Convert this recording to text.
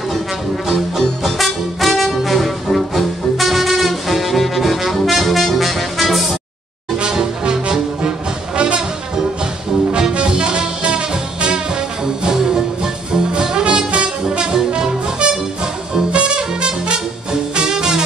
(no speech)